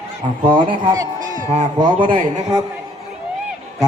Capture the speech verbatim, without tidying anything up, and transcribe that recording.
อ่ะขอนะครับหากขอบ่ได้นะครับ